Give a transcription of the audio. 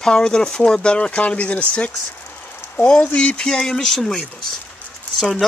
Power than a 4, better economy than a 6. All the EPA emission labels. So no.